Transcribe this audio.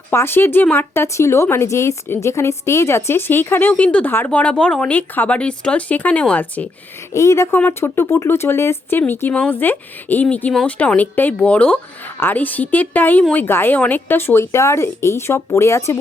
পাশের যে মাঠটা ছিল, মানে যেখানে স্টেজ আছে, সেইখানেও কিন্তু ধার বরাবর অনেক খাবারের স্টল সেখানেও আছে। এই দেখো আমার ছোট্ট পুটলু চলে এসছে মিকি মাউসে। এই মিকি মাউসটা অনেকটাই বড়, আর এই শীতের টাইম ওই গায়ে অনেকটা সোয়েটার এই সব পরে আছে।